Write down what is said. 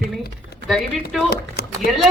ದಯವಿಟ್ಟು ಎಲ್ಲ.